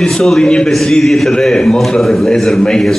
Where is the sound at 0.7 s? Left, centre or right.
Centre.